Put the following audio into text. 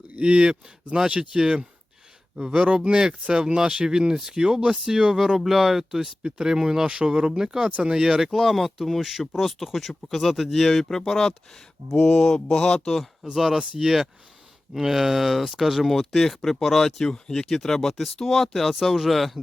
І, значить, виробник це в нашій Вінницькій області його виробляють, тобто підтримую нашого виробника. Це не є реклама, тому що просто хочу показати дієвий препарат, бо багато зараз є, скажімо, тих препаратів, які треба тестувати, а це вже